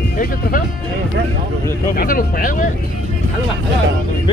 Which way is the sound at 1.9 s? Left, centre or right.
Left.